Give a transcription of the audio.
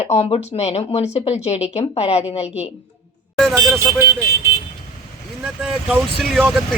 ഓംബുഡ്സ്മാനും municipal ജെഡിക്കും പരാതി നൽകി. നഗരസഭയുടെ ഇന്നത്തെ കൗൺസിൽ യോഗത്തിൽ.